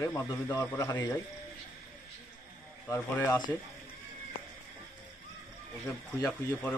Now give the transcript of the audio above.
মাধ্যমিক দেওয়ার পরে হারিয়ে যায়, তারপরে আসে, ওকে খুঁজা খুঁজে পরে।